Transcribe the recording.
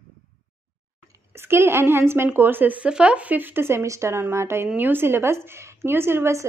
Skill enhancement courses for fifth semester అనమాట. New syllabus.